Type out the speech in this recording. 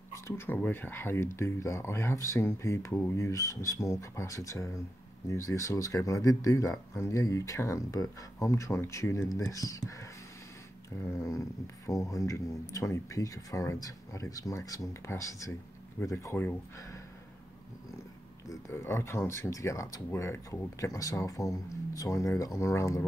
Still trying to work out how you do that. I have seen people use a small capacitor and use the oscilloscope, and I did do that, and yeah, you can, but I'm trying to tune in this 420 picofarads at its maximum capacity with a coil. I can't seem to get that to work or get myself on so I know that I'm around the